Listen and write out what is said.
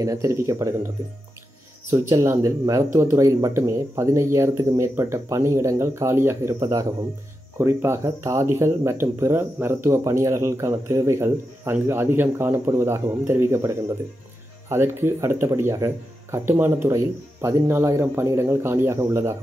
என தெரிவிக்கப்படுகின்றது. சுவிட்சர்லாந்தில் மருத்துவத்துறையில் மட்டுமே 15,000க்கும் மேற்பட்ட பணியிடங்கள் காலியாக இருப்பதாகவும், குறிப்பாக தாதிகள் மற்றும் பிற மருத்துவ பணியாளர்களுக்கான தேவைகள் அங்கு அதிகம் காணப்படுவதாகவும் தெரிவிக்கப்படுகின்றது. அதற்கு அடுத்தபடியாக கட்டுமானத்துறையில் 14,000 பணியிடங்கள் காலியாக உள்ளதாகவும்.